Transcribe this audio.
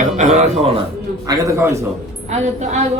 এখন আর খাবো না, আগে তো খাওয়াইছো। আগে তো আগে।